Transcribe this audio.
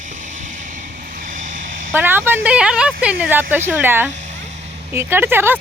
पण आपण तर ह्या रस्त्याने जातो शिवड्या, इकडच्या.